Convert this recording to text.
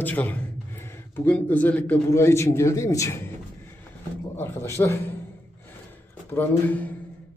Çıkalım. Bugün özellikle burayı için geldiğim için arkadaşlar buranın.